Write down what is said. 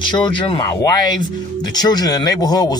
Children, my wife, the children in the neighborhood was